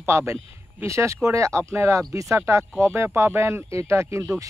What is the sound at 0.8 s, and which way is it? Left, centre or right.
Speech, right.